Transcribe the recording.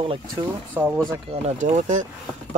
like 2, so I wasn't gonna deal with it.